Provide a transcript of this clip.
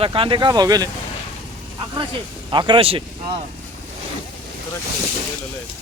आता कांदे का भाव गेले? 1100. 1100. हा. 1100 गेलेलं आहे.